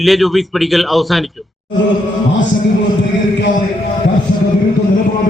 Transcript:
Village office പടിക്കൽ അവസാനിച്ചു. ആശങ്കകളും പരിഹരിക്കാതെ കർഷക വിരുദ്ധ നിലപാട്.